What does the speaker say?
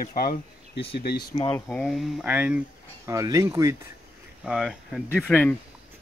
Nepal. This is the small home and link with different.